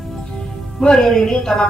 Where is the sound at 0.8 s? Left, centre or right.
Centre.